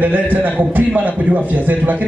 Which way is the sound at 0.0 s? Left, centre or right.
Right.